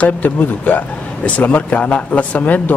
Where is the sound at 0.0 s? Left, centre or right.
Left.